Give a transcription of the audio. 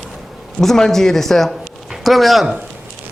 무슨 말인지 이해됐어요? 그러면